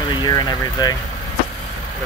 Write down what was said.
The year and everything.